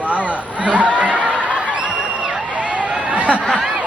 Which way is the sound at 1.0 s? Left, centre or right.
Right.